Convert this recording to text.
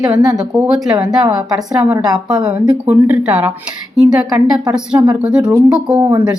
வந்து அந்த கோவத்தில் வந்து பரசுராமரோட அப்பாவை வந்து கொன்றுட்டாராம். இந்த கண்ட பரசுராமருக்கு வந்து ரொம்ப கோவம் வந்துருச்சு.